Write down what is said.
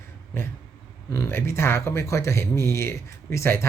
เนี่ย ไอ้พิธาก็ไม่ค่อยจะเห็นมีวิสัยทัศน์